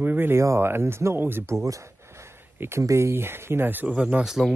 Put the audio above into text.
We really are, and it's not always abroad. It can be, you know, sort of a nice long